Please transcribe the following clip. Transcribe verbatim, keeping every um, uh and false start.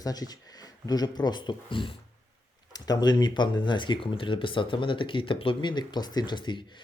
Значить, дуже просто. Там один мій пан, не знаю, скільки коментарів написав. Це в мене такий теплообмінник пластинчастий.